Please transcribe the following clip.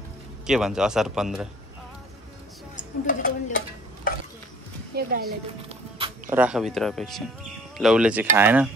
के भन्छ असार 15? राख भित्र एकछिन। ल उसले चाहिँ खाएन।